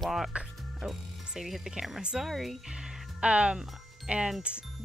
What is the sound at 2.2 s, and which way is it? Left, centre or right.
Speech, centre.